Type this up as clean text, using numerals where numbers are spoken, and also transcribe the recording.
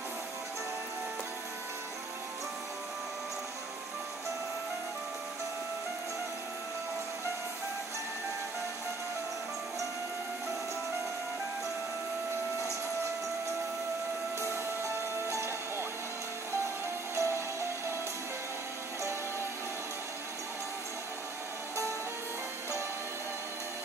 Checkpoint.